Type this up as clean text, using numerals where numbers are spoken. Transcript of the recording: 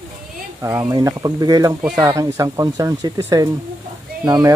May nakapagbigay lang po sa akin isang concerned citizen na.